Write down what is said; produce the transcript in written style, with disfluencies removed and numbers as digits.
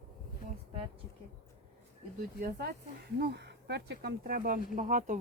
Ось перчики йдуть в'язатися. Ну, перчикам треба багато.